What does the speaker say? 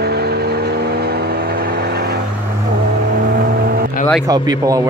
I like how people are